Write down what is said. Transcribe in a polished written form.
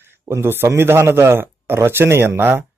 ಒಂದು ಸಂವಿಧಾನದ ರಚನೆಯನ್ನ.